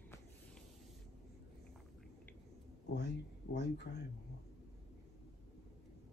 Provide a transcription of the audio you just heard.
Why you crying, Mama?